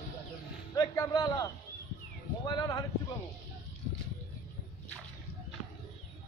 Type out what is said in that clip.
এই camera mobile আর হারিয়ে বাবু।